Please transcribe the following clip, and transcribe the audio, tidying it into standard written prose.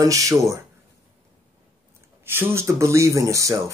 Unsure. Choose to believe in yourself.